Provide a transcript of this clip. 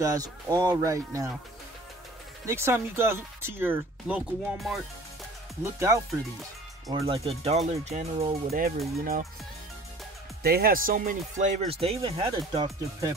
Guys all right now. Next time you go to your local Walmart, look out for these. Or like a Dollar General, whatever, you know. They have so many flavors. They even had a Dr. Pepper.